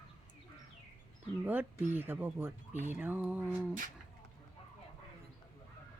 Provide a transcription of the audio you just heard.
กินเบิดปีก็บ่เบิดพี่น้อง